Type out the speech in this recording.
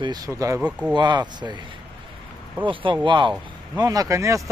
Сюда, эвакуацией. Просто вау. Но наконец-то.